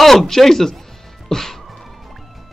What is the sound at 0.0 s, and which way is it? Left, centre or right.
Speech, centre.